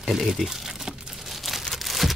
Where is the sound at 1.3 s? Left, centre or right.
Centre.